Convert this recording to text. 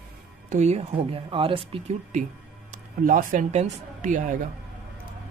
तो ये हो गया RSPQT। Last sentence T आएगा।